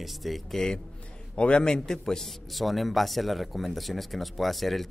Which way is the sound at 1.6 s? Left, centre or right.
Centre.